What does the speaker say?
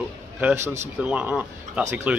person, something like that. That's including